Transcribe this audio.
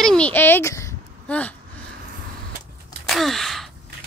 Kidding me, egg?